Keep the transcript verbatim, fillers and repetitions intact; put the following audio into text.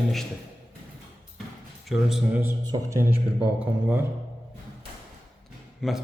Genişdir. Görürsünüz, çox geniş bir balkonu var.